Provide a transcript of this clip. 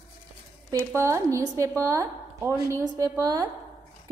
Paper, newspaper, old newspaper.